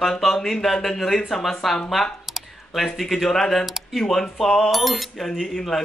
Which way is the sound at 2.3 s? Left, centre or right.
Centre.